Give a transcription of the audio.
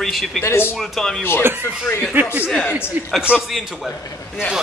Free shipping all the time you want. Shipped for free across the internet. Across the interweb. Yeah.